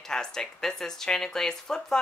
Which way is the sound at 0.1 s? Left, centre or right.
Centre.